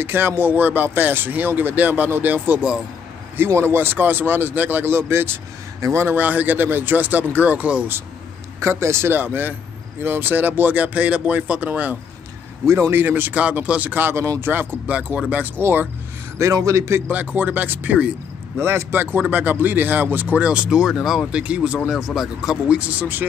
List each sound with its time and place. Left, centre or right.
0.0 s speech: right
3.3 s speech: right
5.8 s a man's voice: right
6.0 s speech: right
8.5 s speech: right
16.5 s a man's voice: right
17.1 s speech: right
18.6 s speech: right; by 20.9 s centre
20.9 s speech: centre
21.3 s speech: centre
22.0 s speech: centre
22.7 s speech: right